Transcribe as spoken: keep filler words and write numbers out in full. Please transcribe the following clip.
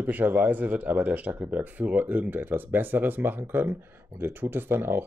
Typischerweise wird aber der Stackelberg-Führer irgendetwas Besseres machen können und er tut es dann auch.